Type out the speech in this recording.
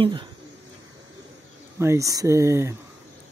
Mas.